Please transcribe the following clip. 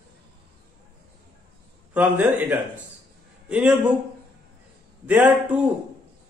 from their adults. In your book, there are two